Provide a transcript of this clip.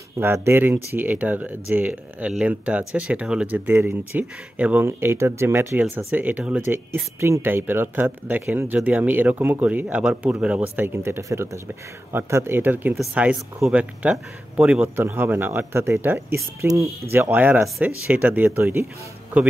1.5 ইঞ্চি এটার যে লেন্থটা আছে সেটা হলো যে 1.5 ইঞ্চি, এবং এইটার যে ম্যাটেরিয়ালস আছে এটা হলো যে স্প্রিং টাইপের। অর্থাৎ দেখেন যদি আমি এরকমও করি আবার পূর্বের অবস্থায় কিন্তু এটা ফেরত আসবে, অর্থাৎ এটার কিন্তু সাইজ খুব একটা পরিবর্তন হবে না, অর্থাৎ এটা স্প্রিং যে ওয়্যার আছে সেটা দিয়ে তৈরি। খুবই।